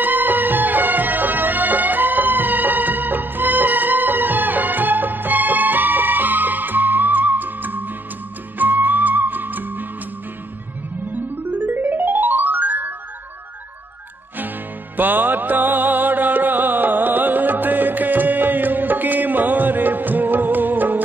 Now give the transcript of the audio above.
পাতার আড়াল থেকে উঁকি মারে ফুল।